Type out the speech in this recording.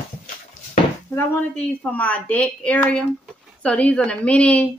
Because I wanted these for my deck area. So these are the mini.